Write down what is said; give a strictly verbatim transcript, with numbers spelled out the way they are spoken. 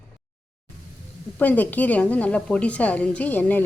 இப்போ இந்த கீரையை வந்து நல்லா பொடிசாக அரிஞ்சு எண்ணெயில்.